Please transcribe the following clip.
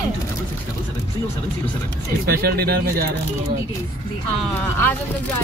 Special dinner में जा रहे हैं हम लोग। हाँ, आज हम लोग जा।